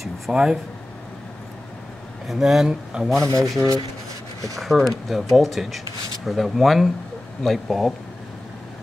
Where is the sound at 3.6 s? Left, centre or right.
Right.